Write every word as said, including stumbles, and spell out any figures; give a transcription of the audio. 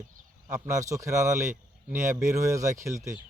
আপনার চোখের আড়ালে নিয়ে বের হয়ে যায় খেলতে।